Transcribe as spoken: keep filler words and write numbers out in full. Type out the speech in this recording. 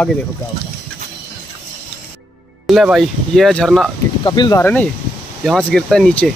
आगे देखो क्या होता है। ले भाई ये है झरना, कपिल धार है ना ये, यहाँ से गिरता है नीचे।